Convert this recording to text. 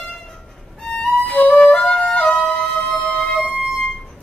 (no speech)